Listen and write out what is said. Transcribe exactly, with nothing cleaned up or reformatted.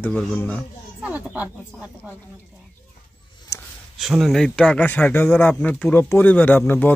পারবেন না? চালাতে পারবো, চালাতে পারবো না। শোনেন, এই টাকা ষাট হাজার আপনার পুরো পরিবারে আপনার।